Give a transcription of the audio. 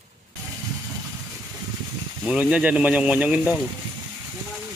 Mulutnya jangan monyong-monyongin dong.